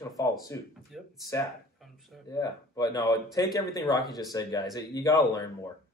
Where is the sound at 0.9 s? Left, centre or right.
Centre.